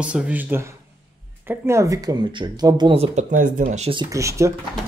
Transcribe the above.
Се вижда. Как няма викаме, човек? Два бона за 15 дена. Ще си крещя.